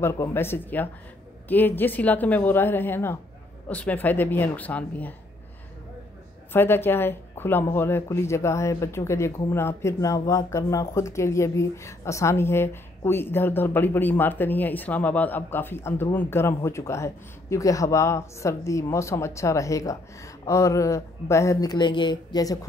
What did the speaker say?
को मैसेज किया कि जिस इलाके में वो रह रहे हैं ना, उसमें फ़ायदे भी हैं, नुकसान भी हैं। फ़ायदा क्या है? खुला माहौल है, खुली जगह है, बच्चों के लिए घूमना फिरना, वॉक करना, ख़ुद के लिए भी आसानी है। कोई इधर उधर बड़ी बड़ी इमारतें नहीं है। इस्लामाबाद अब काफ़ी अंदरून गर्म हो चुका है, क्योंकि हवा सर्दी मौसम अच्छा रहेगा और बाहर निकलेंगे जैसे।